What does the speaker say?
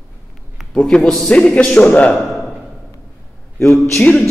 Porque você me questionar, eu tiro de